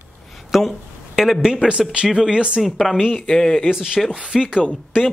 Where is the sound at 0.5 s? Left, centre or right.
Centre.